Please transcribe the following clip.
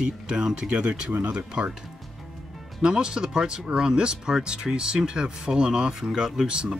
Seat down together to another part. Now most of the parts that were on this parts tree seem to have fallen off and got loose in the